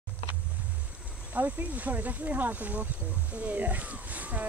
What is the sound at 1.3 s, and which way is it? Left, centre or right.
Speech, right.